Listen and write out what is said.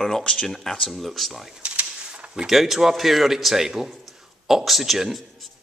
An oxygen atom looks like. We go to our periodic table. Oxygen.